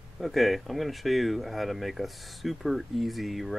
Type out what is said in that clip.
Okay, I'm going to show you how to make a super easy